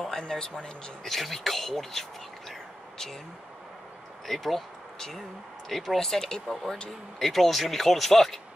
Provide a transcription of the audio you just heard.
And there's one in June. It's going to be cold as fuck there. June. April. June. April. I said April or June. April is going to be cold as fuck.